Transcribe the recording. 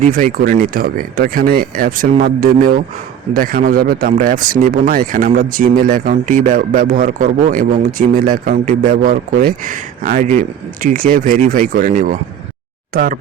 Verify করে নিতে হবে। তো এখানে অ্যাপসের মাধ্যমেও দেখানো যাবে। তো আমরা অ্যাপস নিব না, এখানে আমরা জিমেল অ্যাকাউন্টটি ব্যবহার করব এবং জিমেল অ্যাকাউন্টটি ব্যবহার করে আইডিটিকে ভেরিফাই করে নিব।